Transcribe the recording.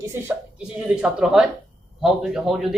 কিসি যদি ছাত্র হয়, হও যদি।